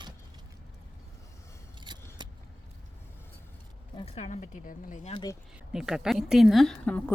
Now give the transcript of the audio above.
നമുക്ക് കാണാൻ പറ്റിയില്ലായിരുന്നല്ലേ? ഞാൻ ദേ നിൽക്കട്ടെ. ഇതിന്ന് നമുക്ക്.